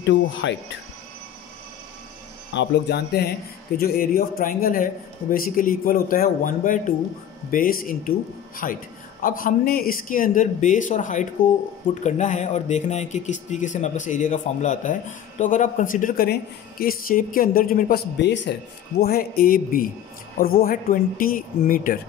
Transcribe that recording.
To height. आप लोग जानते हैं कि जो area of triangle है वो बेसिकली इक्वल होता है 1/2 base into height. अब हमने इसके अंदर बेस और हाइट को पुट करना है और देखना है कि किस तरीके से हमारे पास एरिया का फॉर्मूला आता है। तो अगर आप कंसिडर करें कि इस शेप के अंदर जो मेरे पास बेस है वो है AB और वो है 20 मीटर।